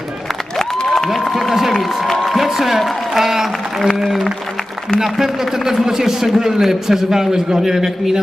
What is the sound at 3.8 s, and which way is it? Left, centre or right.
A man's voice, centre.